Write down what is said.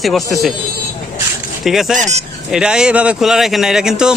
বসতেছে, ঠিক আছে? এটা এইভাবে খোলা রাখেন না, এটা কিন্তু।